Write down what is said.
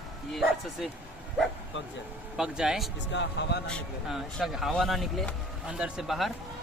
ये अच्छे से पक जाए, इसका हवा ना निकले। हाँ, इसका हवा ना निकले अंदर से बाहर।